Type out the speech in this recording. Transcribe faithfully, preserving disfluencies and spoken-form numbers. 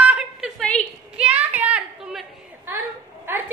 सही क्या यार तुम्हें हर हर।